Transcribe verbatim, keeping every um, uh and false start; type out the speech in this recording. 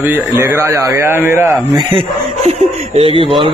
अभी लेखराज आ गया है मेरा, मैं एक ही फोन।